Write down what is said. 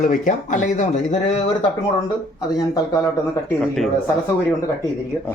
വെക്കാം, അല്ലെങ്കിൽ ഇതുണ്ട്. ഇതൊരു തട്ടും കൂടെ ഉണ്ട്. അത് ഞാൻ തൽക്കാലമായിട്ടൊന്ന് കട്ട് ചെയ്തിരിക്കുക, സ്ഥല സൗകര്യം കൊണ്ട് കട്ട് ചെയ്തിരിക്കുക.